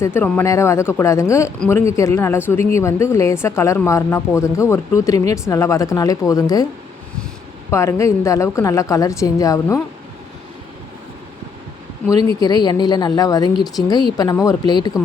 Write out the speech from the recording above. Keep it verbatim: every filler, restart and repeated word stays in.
சேர்த்து ரொம்ப நேரம் வதக்கக்கூடாதுங்க. முருங்கைக்கீரையில் நல்லா சுருங்கி வந்து லேசாக கலர் மாறினா போதுங்க. ஒரு two three minutes நல்லா வதக்கினாலே போதுங்க. பாருங்கள், இந்த அளவுக்கு நல்லா கலர் சேஞ்ச் ஆகணும். முருங்கைக்கீரை எண்ணெயில் நல்லா வதங்கிடுச்சுங்க. இப்போ நம்ம ஒரு பிளேட்டுக்கு.